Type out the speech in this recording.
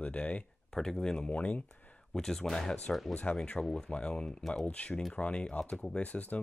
The day, particularly in the morning, which is when I was having trouble with my old shooting Chrony optical based system.